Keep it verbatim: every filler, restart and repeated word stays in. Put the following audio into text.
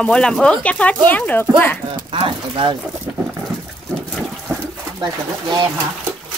Mỗi làm ướt chắc hết dán được quá. À, từ từ. Ba sợi em hả?